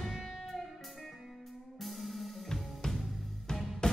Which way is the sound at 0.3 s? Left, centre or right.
Centre.